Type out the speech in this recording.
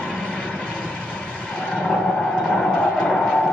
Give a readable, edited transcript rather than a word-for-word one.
(no speech)